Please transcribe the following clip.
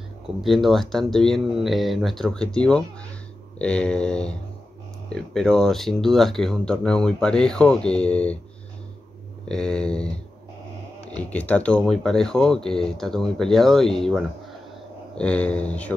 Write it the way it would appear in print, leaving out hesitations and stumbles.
Cumpliendo bastante bien nuestro objetivo, pero sin dudas que es un torneo muy parejo, y que está todo muy parejo, que está todo muy peleado y bueno, yo